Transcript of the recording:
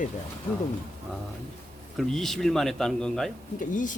돼요. 한 동이. 아, 그럼 20일 만에 따는 건가요? 그러니까.